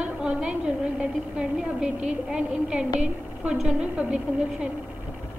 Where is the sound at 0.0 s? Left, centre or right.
Centre.